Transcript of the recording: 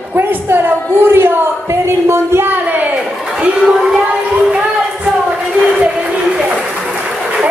Questo è l'augurio per il mondiale di calcio, venite, venite.